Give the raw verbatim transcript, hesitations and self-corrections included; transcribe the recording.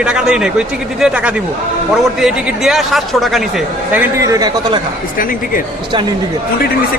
টাকা দেই নাই, কই টিকিট দিতে টাকা দিব। পরবর্তী এই টিকিট দিয়ে সাতশো টাকা নিছে। দেখেন টিকিটের গায়ে কত লেখা। Standing ticket. Standing ticket. কোন টিকিট নিচে?